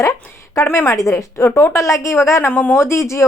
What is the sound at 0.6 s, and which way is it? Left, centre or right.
A woman's voice, left.